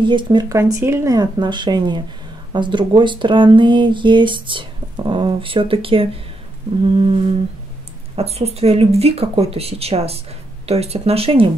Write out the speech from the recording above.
Есть меркантильные отношения, а с другой стороны есть все-таки отсутствие любви какой-то сейчас. То есть отношения